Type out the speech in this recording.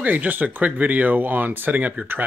Okay, just a quick video on setting up your